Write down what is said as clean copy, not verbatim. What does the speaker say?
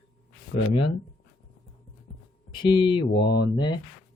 그러면 P1의